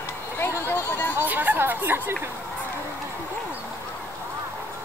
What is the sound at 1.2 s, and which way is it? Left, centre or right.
Speech, right.